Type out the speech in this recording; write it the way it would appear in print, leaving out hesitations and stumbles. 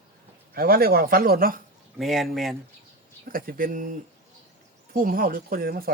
ให้ว่าเรียกว่าฝันโหลดเนาะ แมนแมน มันก็สิเป็นภูมิเฮาหรือคนที่มาซอย